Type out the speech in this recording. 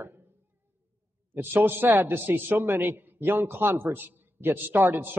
It's so sad to see so many young converts get started so